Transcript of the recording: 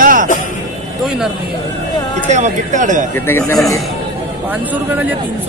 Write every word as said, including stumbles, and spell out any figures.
दो ही नर नहीं है। कितने का कितने का? कितने कितने में लिए? पाँच सौ रुपये का लिया, तीन सौ।